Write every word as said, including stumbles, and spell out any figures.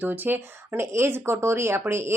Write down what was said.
છે અને એ જ કટોરી આપણે.